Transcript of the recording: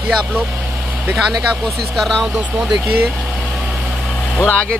आप लोग दिखाने का कोशिश कर रहा हूँ दोस्तों, देखिए। और आगे।